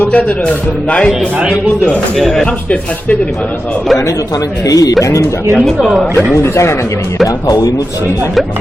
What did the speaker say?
구독자들은 좀 나이 좀 많은 분들, 30대, 40대들이 많아서. 간에 좋다는 게이 양념장. 묵은지 잘라낸 게 양파 오이 무침.